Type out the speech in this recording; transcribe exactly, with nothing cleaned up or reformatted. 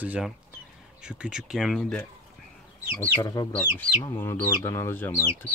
Atacağım. Şu küçük yemliği de o tarafa bırakmıştım ama onu da oradan alacağım artık.